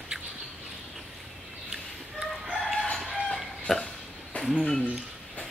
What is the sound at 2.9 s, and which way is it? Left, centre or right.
Chicken, centre.